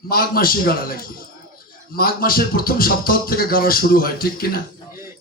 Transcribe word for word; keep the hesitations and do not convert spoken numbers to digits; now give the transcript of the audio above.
মাঘ মাসে গাড়া লাগবে। মাঘ মাসের প্রথম সপ্তাহ থেকে গাড়া শুরু হয়, ঠিক কিনা?